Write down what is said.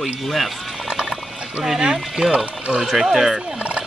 He left. Where did he go? Oh, he's right there.